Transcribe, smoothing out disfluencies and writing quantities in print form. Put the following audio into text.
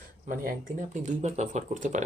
মানে একদিনে আপনি দুইবার ব্যবহার করতে পারেন।